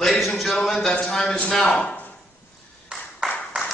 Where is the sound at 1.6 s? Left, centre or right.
Left.